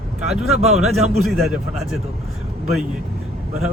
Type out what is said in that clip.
કાજુના ભાવના જાંબુ લીધા છે પણ આજે તો ભાઈએ, બરાબર.